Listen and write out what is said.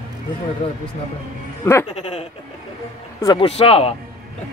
Nismo ga trebali pustiti naprijed. Zabušava.